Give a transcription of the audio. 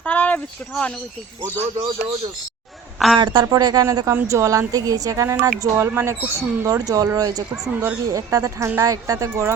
তারা বিস্কুট খাওয়ানো কইতে। আর তারপরে এখানে দেখো আমি জল আনতে গিয়েছি। এখানে না জল মানে খুব সুন্দর জল রয়েছে, খুব সুন্দর কি একটাতে ঠান্ডা একটাতে গরম।